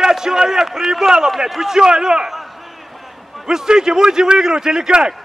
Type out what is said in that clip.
5 человек проебало, блядь! Вы чё, алло? Вы, суки, будете выигрывать или как?